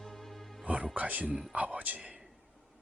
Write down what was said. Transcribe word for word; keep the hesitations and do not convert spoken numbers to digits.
거룩하신 아버지.